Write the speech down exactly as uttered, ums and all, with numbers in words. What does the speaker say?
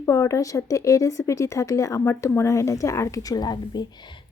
পরোটার সাথে এই রেসিপিটি থাকলে আমার তো মনে হয় না যে আর কিছু লাগবে।